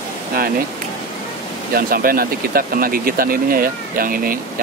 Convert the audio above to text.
Nah ini jangan sampai nanti kita kena gigitan ininya ya, yang ini.